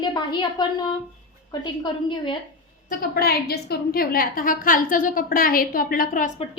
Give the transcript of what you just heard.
बाही आपण कटिंग करून घेऊयात. कपडा ॲडजस्ट करून ठेवलाय. आता हा खालचा जो कपडा आहे तो आपल्याला क्रॉसपट्टी.